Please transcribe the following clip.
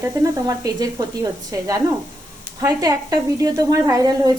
এটাতে না তোমার পেজের ক্ষতি হচ্ছে, জানো? হয়তো একটা ভিডিও তোমার ভাইরাল হয়ে।